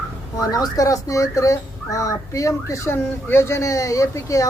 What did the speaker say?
ನಮಸ್ಕಾರ ಸ್ನೇಹಿತರೆ, PM Kisan ಯೋಜನೆ APK.